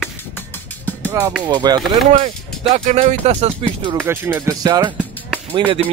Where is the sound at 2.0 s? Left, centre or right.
Right.